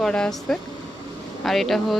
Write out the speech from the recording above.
করা আছে। আর এটা।